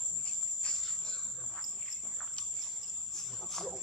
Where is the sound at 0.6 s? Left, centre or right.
Left.